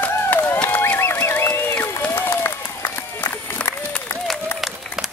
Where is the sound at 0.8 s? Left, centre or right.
Left.